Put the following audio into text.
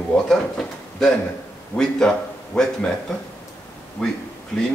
Water. Then with a wet map we clean.